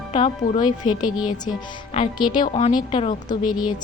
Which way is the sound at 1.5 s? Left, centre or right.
Left.